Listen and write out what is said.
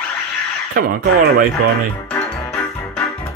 Come on, go all the way for me.